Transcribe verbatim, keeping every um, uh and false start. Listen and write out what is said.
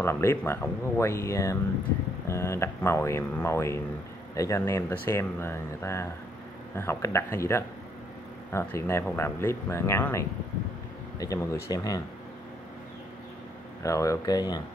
Làm clip mà không có quay đặt mồi mồi để cho anh em ta xem, người ta học cách đặt hay gì đó. Đó, thì nay Phong làm clip ngắn này để cho mọi người xem ha. Rồi ok nha.